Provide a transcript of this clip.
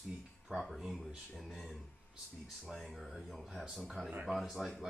Speak proper English and then speak slang or, you know, have some kind of Ebonics. Like.